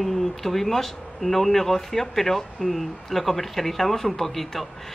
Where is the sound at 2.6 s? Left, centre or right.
Left.